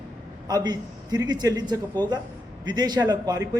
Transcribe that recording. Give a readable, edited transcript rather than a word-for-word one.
అవి తిరిగి చెల్లించకపోగా విదేశాలకు పారిపోయి.